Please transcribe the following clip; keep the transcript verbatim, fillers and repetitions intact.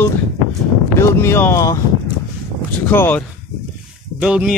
Build me uh, what's it called? Build me.